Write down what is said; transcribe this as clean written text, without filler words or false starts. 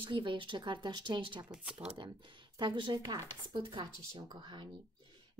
Jeszcze karta szczęścia pod spodem. Także tak, spotkacie się, kochani.